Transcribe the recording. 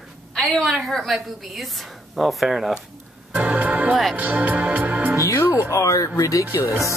I didn't want to hurt my boobies. Oh, fair enough. What? You are ridiculous.